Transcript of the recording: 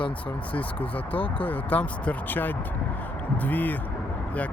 Сан-Франциско затокою, там стирчать дві, як